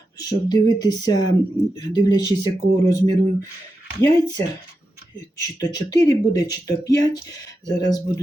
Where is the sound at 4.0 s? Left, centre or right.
Centre.